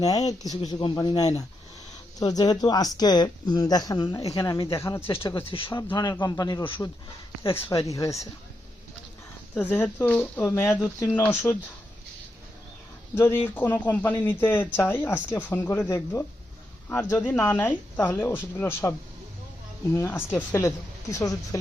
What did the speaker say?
নেয়, কিছু কিছু কোম্পানি নেয় না। তো যেহেতু আজকে দেখেন, এখানে আমি দেখানোর চেষ্টা করছি, সব ধরনের কোম্পানির ওষুধ এক্সপায়ারি হয়েছে। তো যেহেতু মেয়াদ উত্তীর্ণ ওষুধ যদি কোনো কোম্পানি নিতে চাই, আজকে ফোন করে দেখব, আর যদি না নেয় তাহলে ওষুধগুলো সব আজকে ফেলে দেবো, কিছু ওষুধ ফেলে।